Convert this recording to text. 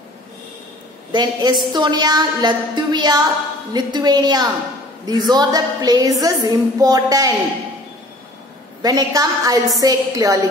Then Estonia, Latvia, Lithuania. These are the places important. When I come, I'll say clearly.